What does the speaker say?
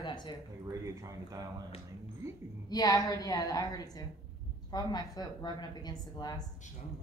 That too. Like radio trying to dial in. Like, Yeah, I heard it too. It's probably my foot rubbing up against the glass. Sound.